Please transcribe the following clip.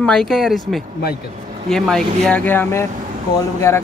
Mic है यार इसमें, माइक है, ये माइक दिया गया हमें कॉल वगैरह।